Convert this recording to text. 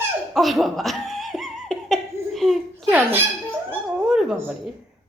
ও বাবা, কি আনন্দ! ওরে বাবা রে।